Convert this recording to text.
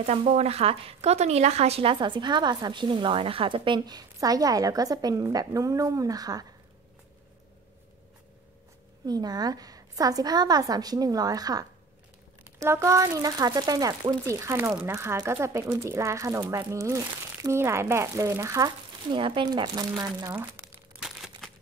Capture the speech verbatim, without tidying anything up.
จัมโบ้นะคะ ก็ตัวนี้ราคาชิ้นละ สามสิบห้า บาท สามชิ้นหนึ่งร้อยนะคะ จะเป็นไซส์ใหญ่แล้วก็จะเป็นแบบนุ่มๆนะคะ นี่นะ สามสิบห้า บาท สามชิ้นหนึ่งร้อยค่ะ แล้วก็นี้นะคะจะเป็นแบบอุนจิขนมนะคะ ก็จะเป็นอุนจิลายขนมแบบนี้ มีหลายแบบเลยนะคะ เนื้อเป็นแบบมันๆเนาะ